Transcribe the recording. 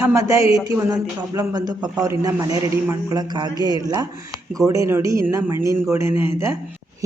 ಮಧ್ಯೆ ಈ ರೀತಿ ಒಂದೊಂದು ಪ್ರಾಬ್ಲಮ್ ಬಂದು ಪಾಪ ಅವ್ರು ಇನ್ನೂ ಮನೆ ರೆಡಿ ಮಾಡ್ಕೊಳಕ್ಕಾಗೇ ಇಲ್ಲ. ಗೋಡೆ ನೋಡಿ, ಇನ್ನೂ ಮಣ್ಣಿನ ಗೋಡೆನೇ ಇದೆ.